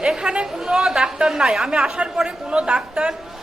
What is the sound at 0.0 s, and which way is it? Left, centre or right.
A woman's voice, centre.